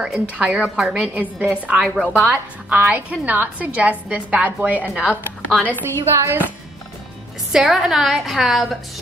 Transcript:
Entire apartment is this iRobot. I cannot suggest this bad boy enough. Honestly, you guys, Sarah and I have